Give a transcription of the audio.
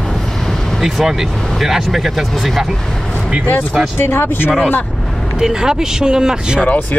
Ich freue mich. Den Aschenbecher-Test muss ich machen. Wie groß ist das? Den habe ich schon gemacht. Den habe ich schon gemacht. Zieh mal raus hier.